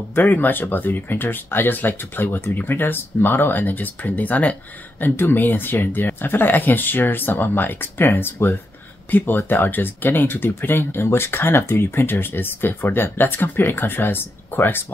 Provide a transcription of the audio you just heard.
Very much about 3D printers. I just like to play with 3D printers, model, and then just print things on it and do maintenance here and there. I feel like I can share some of my experience with people that are just getting into 3D printing and which kind of 3D printers is fit for them. Let's compare and contrast CoreXY